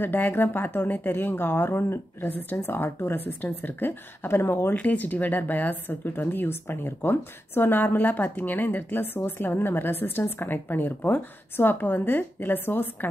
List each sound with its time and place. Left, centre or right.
0.0 s speech: left
4.7 s speech: left